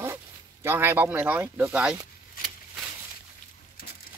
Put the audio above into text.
Cho hai bông này thôi, được rồi.